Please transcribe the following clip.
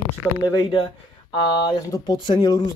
už se tam nevejde a já jsem to podcenil.